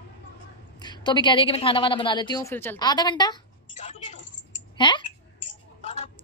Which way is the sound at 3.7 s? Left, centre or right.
Left.